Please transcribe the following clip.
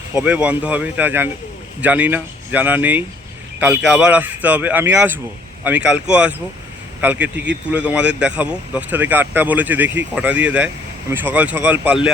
কবে বন্ধ হবে এটা জানি না, জানা নেই। কালকে আবার আসতে হবে, আমি আসবো, আমি কালকেও আসবো। কালকে টিকিট তুলে তোমাদের দেখাবো। 10টা থেকে 8টা বলেছে, দেখি কটা দিয়ে দেয়। আমি সকাল সকাল পারলে।